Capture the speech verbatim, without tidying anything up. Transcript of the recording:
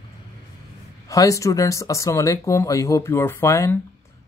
Hi students, Assalamu alaikum. I hope you are fine.